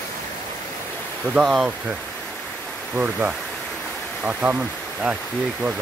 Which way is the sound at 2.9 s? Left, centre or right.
Centre.